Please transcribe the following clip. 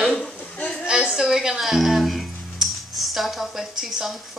So we're gonna start off with two songs.